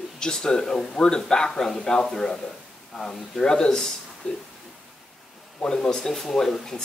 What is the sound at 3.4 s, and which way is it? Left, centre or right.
Speech, centre.